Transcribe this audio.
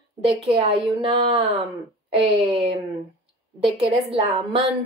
De que hay una, de que eres la amante.